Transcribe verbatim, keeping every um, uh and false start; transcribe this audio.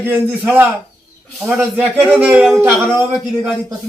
গেঞ্জি ছাড়া আমার একটা জ্যাকেটও নেই, আমি টাকার অভাবে কিনে গাড়ি পাচ্ছি।